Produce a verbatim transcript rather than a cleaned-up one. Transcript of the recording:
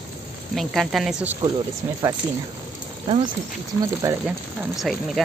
Me encantan esos colores, me fascina. Vamos, echémosle para allá. Vamos a ir mirando.